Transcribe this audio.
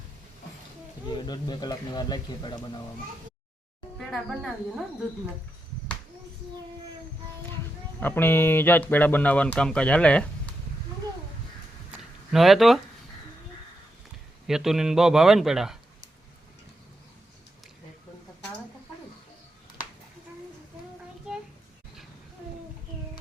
હજી 1.5-2 કલાકની વાર લાગી પેડા બનાવવામાં. પેડા બનાવીએ ને દૂધના. આપણી જાત પેડા બનાવવાનું કામકાજ હાલે ન હેતુ? હેતુની બહુ ભાવે ને પેડા. તો ભાવે તો ખરું.